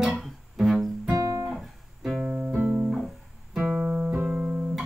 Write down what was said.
(no speech)